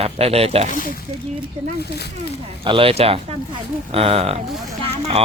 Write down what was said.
ครับได้เลยจ้ะ จะยืนจะนั่งข้างๆค่ะ เอาเลยจ้ะ ตั้มถ่ายรูป อ่า ถ่ายรูปอาจารย์